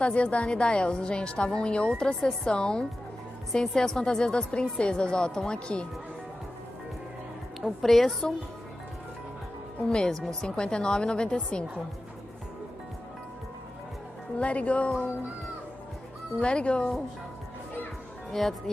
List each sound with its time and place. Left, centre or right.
0.0 s a woman's voice: left
7.6 s a woman's voice: centre
9.8 s speech: centre
14.4 s a woman's voice: left
16.3 s a woman's voice: left
18.3 s speech: centre